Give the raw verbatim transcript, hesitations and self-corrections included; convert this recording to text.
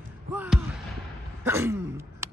Wow.